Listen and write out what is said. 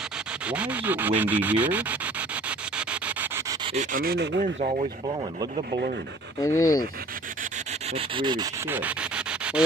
Why is it windy here? I mean, the wind's always blowing. Look at the balloon. It is. That's weird as shit.